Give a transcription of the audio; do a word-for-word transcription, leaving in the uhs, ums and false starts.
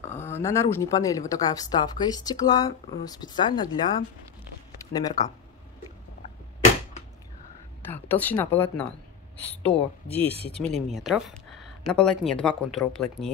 На наружной панели вот такая вставка из стекла специально для номерка. Так, толщина полотна сто десять миллиметров. На полотне два контура уплотнения.